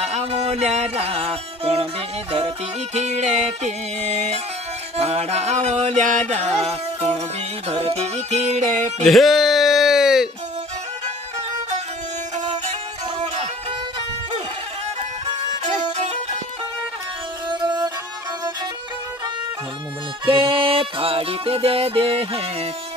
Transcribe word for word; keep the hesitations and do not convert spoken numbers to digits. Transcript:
आवल्यारा कोण बी धरती खिड़े ते फाडा आवल्यारा कोण बी धरती खिड़े ते। हे ते फाड़ी ते दे दे हैं।